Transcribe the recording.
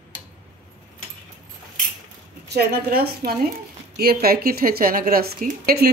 China grass माने ये packet है चाइना ग्रास की। 1